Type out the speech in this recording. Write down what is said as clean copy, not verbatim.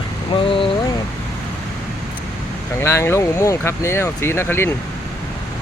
โอ้ย ข้างล่างลงอุโมงค์ครับนี่แนวศรีนครินทร์